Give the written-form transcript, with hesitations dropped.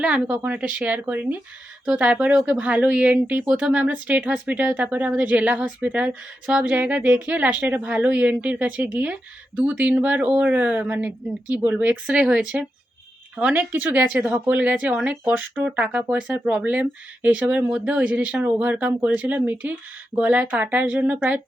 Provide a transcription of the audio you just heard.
আমি কখনো এটা শেয়ার করিনি। তো তারপরে ওকে ভালো ইএনটি, প্রথমে আমরা স্টেট হসপিটাল, তারপরে আমাদের জেলা হসপিটাল, সব জায়গা দেখিয়ে লাস্টে একটা ভালো ইএনটির কাছে গিয়ে 2-3 বার ওর মানে কী বলবো, এক্স রে হয়েছে, অনেক কিছু গেছে, ধকল গেছে, অনেক কষ্ট, টাকা পয়সার প্রবলেম, এইসবের মধ্যে ওই জিনিসটা আমরা ওভারকাম করেছিলাম। মিঠি গলায় কাটার জন্য প্রায়।